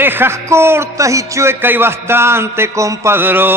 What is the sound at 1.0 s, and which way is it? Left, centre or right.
Music, right.